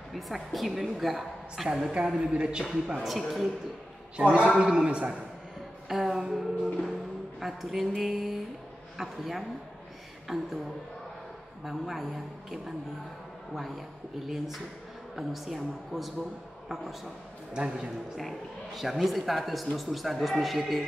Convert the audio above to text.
Mi sa kima e lugá. Skalmerkade lo bira chikí pa bo. Chikitu. Sharnice, último mensahe. Pa tur hende apoyá mi, anto ban waya ku e bandera, waya ku e lensu pa nos yama kos bon pa Kòrsou. Danki, Sharnice. Danki. Sharnice Itatus, Nos Tur Sa 2007.